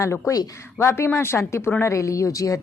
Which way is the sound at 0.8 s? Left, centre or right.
Left.